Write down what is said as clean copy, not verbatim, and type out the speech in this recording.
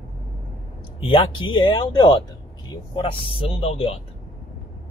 E aqui é a Aldeota, aqui é o coração da Aldeota.